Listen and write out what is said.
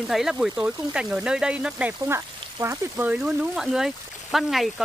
Thấy là buổi tối khung cảnh ở nơi đây nó đẹp không ạ? Quá tuyệt vời luôn đúng không mọi người? Ban ngày.